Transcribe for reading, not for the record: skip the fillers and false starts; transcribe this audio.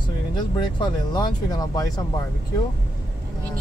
So we can just break for a little lunch. We're gonna buy some barbecue. And we